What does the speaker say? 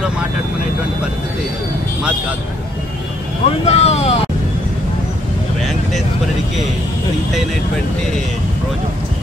మాట్లాడుకునేటువంటి పరిస్థితి మాది కాదు. వెంకటేశ్వరుడికి ప్రీతైనటువంటి రోజు.